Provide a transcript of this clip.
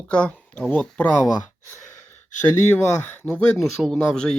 А от права, ще ліва. Ну, видно, що вона вже є.